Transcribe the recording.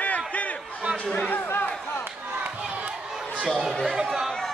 Get him! Sorry, bro.